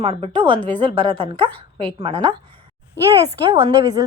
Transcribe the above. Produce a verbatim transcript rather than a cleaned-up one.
ಮಾಡಿಬಿಟ್ಟು ಒಂದು ವಿಸಿಲ್ ಬರೋ ತನಕ ವೆಯ್ಟ್ ಮಾಡೋಣ. ಈ ರೈಸ್ಗೆ ಒಂದೇ ವಿಸಿಲ್.